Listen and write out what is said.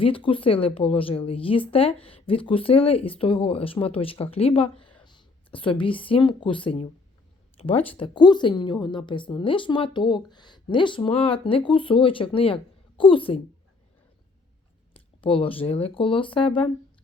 Відкусили, положили. Їсте, відкусили із того шматочка хліба собі сім кусенів. Бачите, кусень у нього написано. Не шматок, не шмат, не кусочок, не як. Кусень. Положили коло себе.